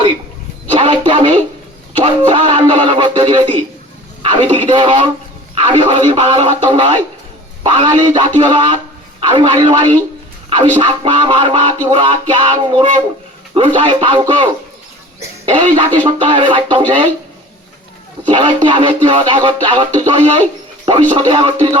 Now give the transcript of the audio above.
Senotte ami jodar andolonor moddhe dinedi ami thik de ebong ami honodin Bangal obattong noi. Bangali jatiyobad ami mani no pari. Ami Chakma, Marma, Tripura, Kyang, Murung, Lushai, Pangko, ei jati sottore ami pattong sei. Senotte ami ekkotrito oye, bobissote ekottrito.